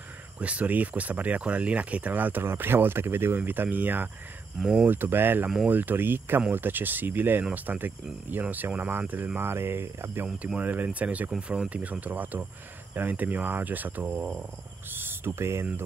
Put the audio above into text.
Questo reef, questa barriera corallina che tra l'altro era la prima volta che vedevo in vita mia, molto bella, molto ricca, molto accessibile, nonostante io non sia un amante del mare, abbia un timore reverenziale nei suoi confronti, mi sono trovato veramente a mio agio, è stato stupendo.